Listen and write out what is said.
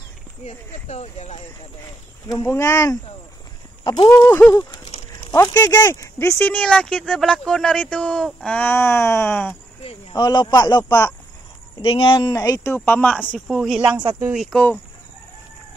Rombongan. Abu. Okey guys, di sinilah kita berlakon hari tu. Ah. Oh, lopak-lopak. Dengan itu pamak sifu hilang satu ekor.